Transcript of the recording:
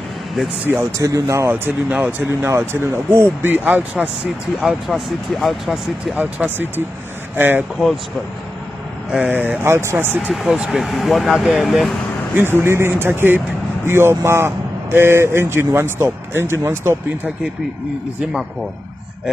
Let's see, I'll tell you now, I'll tell you now, I'll tell you now, I'll tell you now. Kubi Ultra City, Ultra City, Ultra City, Ultra City, Colesberg. Ultra City Colesberg, konakele, indlulile Intercape, iyoma Engine One Stop. Engine One Stop Intercape izima khona.